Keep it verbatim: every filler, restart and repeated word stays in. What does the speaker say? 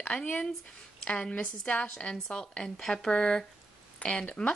Onions and Missus Dash and salt and pepper and mustard.